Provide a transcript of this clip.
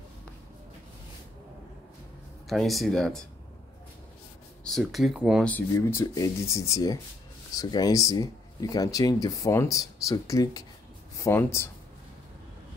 Can you see that? So click once, you'll be able to edit it here. So can you see? You can change the font. So click font.